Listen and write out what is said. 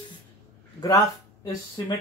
Graph is symmetric.